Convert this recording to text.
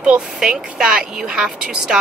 People think that you have to stop.